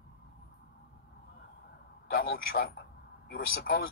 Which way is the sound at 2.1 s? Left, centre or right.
Left.